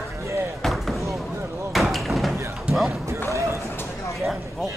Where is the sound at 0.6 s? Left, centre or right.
Centre.